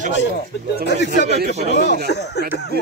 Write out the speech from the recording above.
هذيك سابع.